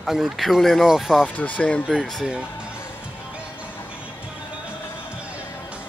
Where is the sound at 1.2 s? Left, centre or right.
Centre.